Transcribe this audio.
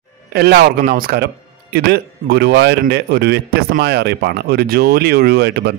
എല്ലാവർക്കും നമസ്കാരം. ഇത് ഗുരുവായൂരിന്റെ ഒരു വ്യത്യസ്തമായ അറിയിപ്പാണ്. ഒരു ജോലി ഒഴിവുമായിട്ട്.